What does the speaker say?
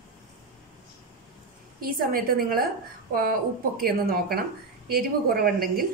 ഈ സമയത്ത് നിങ്ങൾ ഉപ്പൊക്കെ ഒന്ന് നോക്കണം. എരിവ് കുറവുണ്ടെങ്കിൽ.